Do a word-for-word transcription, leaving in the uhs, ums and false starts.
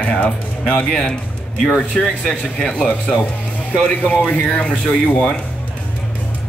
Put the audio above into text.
Have. Now again, your cheering section can't look. So Cody, come over here. I'm gonna show you one.